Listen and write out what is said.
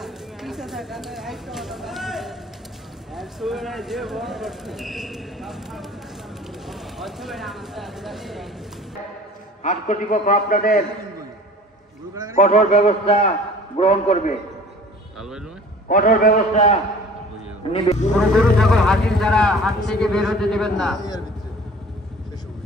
হাট কর্তৃপক্ষ আপনাদের কঠোর ব্যবস্থা গ্রহণ করবে, কঠোর ব্যবস্থা নেবে। কোনো গরু ছাগল হাসিল ছাড়া হাট থেকে বের হতে দেবেন না।